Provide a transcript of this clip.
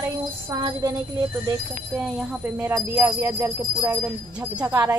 रही हूँ सांझ देने के लिए। तो देख सकते हैं यहाँ पे मेरा दिया विया जल के पूरा एकदम झकझका रहा है।